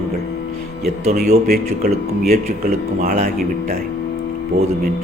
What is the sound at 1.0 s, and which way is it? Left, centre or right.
Speech, right.